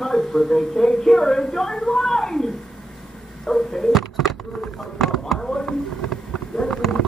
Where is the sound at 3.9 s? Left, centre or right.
Centre.